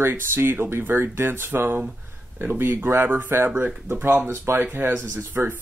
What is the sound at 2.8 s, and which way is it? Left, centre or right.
Speech, right.